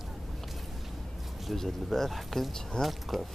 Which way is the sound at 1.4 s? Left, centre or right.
Centre.